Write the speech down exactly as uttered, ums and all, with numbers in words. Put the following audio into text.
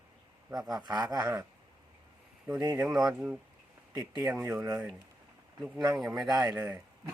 แล้วก็ขาก็หัก ดูนี่ยังนอน ติดเตียงอยู่เลย ลุกนั่งยังไม่ได้เลย